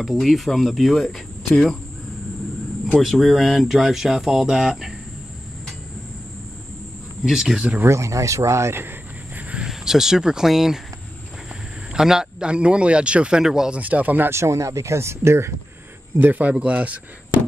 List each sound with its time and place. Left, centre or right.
0.0 s speech: centre
3.0 s speech: centre
7.2 s speech: centre
7.8 s speech: right
9.7 s speech: centre
11.9 s speech: centre
13.4 s speech: centre
13.7 s speech: right
14.3 s speech: right
16.2 s speech: right